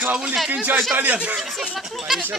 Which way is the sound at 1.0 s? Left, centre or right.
Right.